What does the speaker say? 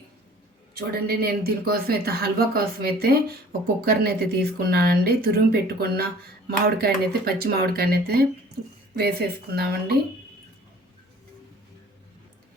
చూడండి, నేను దీనికోసం అయితే హల్వా కోసం అయితే ఒక కుక్కర్ని అయితే తీసుకున్నానండి. తురుము పెట్టుకున్న మామిడికాయని అయితే, పచ్చి మామిడికాయని అయితే వేసేసుకుందామండి.